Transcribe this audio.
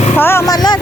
ถอยออกมาเลย